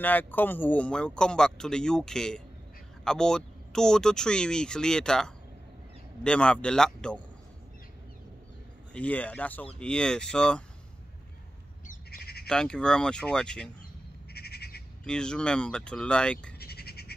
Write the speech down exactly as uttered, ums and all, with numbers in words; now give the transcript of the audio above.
I come home, when we come back to the U K, about two to three weeks later, them have the lockdown. Yeah, that's how. Yeah, so thank you very much for watching. Please remember to like,